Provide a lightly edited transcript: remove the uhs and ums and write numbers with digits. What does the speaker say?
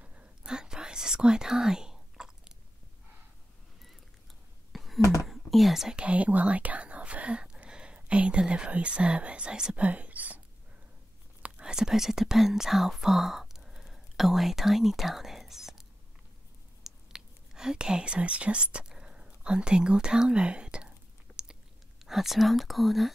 That price is quite high. Hmm, yes, okay, well, I can offer a delivery service, I suppose. I suppose it depends how far away Tiny Town is. Okay, so it's just on Tingletown Road. That's around the corner.